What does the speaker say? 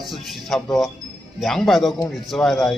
市区差不多200多公里之外的。